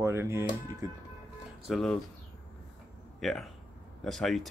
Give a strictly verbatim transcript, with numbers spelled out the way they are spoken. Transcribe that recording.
In here, you could, it's a little, yeah, that's how you